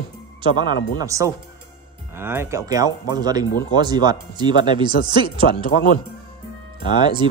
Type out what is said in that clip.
Cho bác nào là muốn làm sâu. Đấy, kẹo kéo, bác chủ gia đình muốn có di vật. Di vật này vì rất xịn chuẩn cho các bác luôn. Đấy, di.